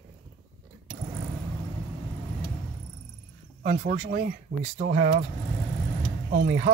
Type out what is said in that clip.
Unfortunately, we still have only high.